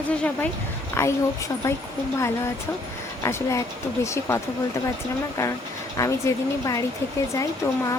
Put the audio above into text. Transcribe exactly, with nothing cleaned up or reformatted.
আছো সবাই? I hope সবাই খুব ভালো আছো। আসলে এক তো বেশি কথা বলতে পারছিলাম না, কারণ আমি যেদিনই বাড়ি থেকে যাই তো মা।